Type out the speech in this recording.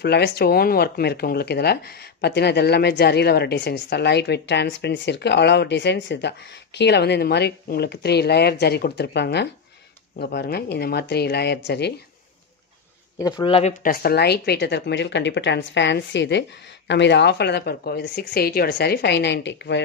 ஃபுல்லாகவே ஸ்டோன் ஒர்க்கும் இருக்குது உங்களுக்கு. இதில் பார்த்தீங்கன்னா இது எல்லாமே ஜரியில் வர டிசைன்ஸ் தான். Light weight transparency இருக்குது. All over designs இதுதான். கீழே வந்து இந்த மாதிரி உங்களுக்கு 3 லேயர் ஜரி கொடுத்துருப்பாங்க. இங்கே பாருங்கள், இந்த மாதிரி 3 லேயர் ஜரி. இது ஃபுல்லாகவே டஸ்ட் லைட் வெயிட்டாக இருக்க மெட்டீரியல். கண்டிப்பாக ஃபேன்சி இது. நம்ம இது ஆஃபரில் தான் இருக்கோம். இது 680ஓட சாரி 590.